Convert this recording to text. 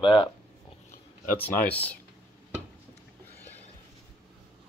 That. That's nice.